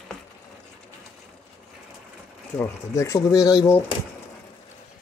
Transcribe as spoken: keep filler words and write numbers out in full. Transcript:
Zo gaat de deksel er weer even op.